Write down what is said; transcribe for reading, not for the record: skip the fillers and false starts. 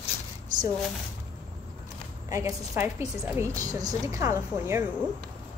So I guess it's 5 pieces of each. So this is the California roll.